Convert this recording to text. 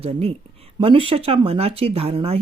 जनी मनुष्याच्या मनाची धारणाही.